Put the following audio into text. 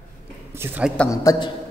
ជាស្រ័យតឹងបន្តិច។